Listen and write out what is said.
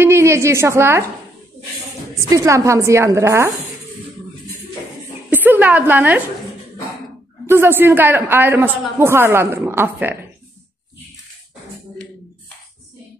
Nə edəcəyik uşaqlar? Spirt lampamızı yandıraq. Üsul nə adlanır? Duzla suyun ayırması, buxarlandırma. Aferin.